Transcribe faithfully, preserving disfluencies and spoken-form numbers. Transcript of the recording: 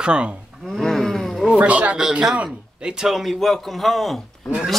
Chrome. Mm. Fresh out the county. They told me welcome home. This